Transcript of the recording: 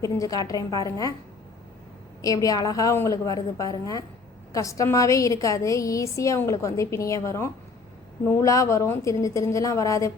பிரிஞ்சு காட்டுறேன் பாருங்கள், எப்படி அழகாக உங்களுக்கு வருது பாருங்கள். கஷ்டமாகவே இருக்காது, ஈஸியாக உங்களுக்கு வந்து பிணிய வரும், நூலாக வரும், திரிஞ்சு திரிஞ்செல்லாம் வராது.